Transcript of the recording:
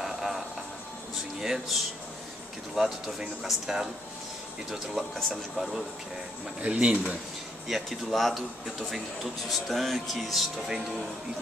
Os vinhedos, aqui do lado estou vendo o castelo, e do outro lado o castelo de Barolo, que é magnífico. É lindo. E aqui do lado eu estou vendo todos os tanques, estou vendo.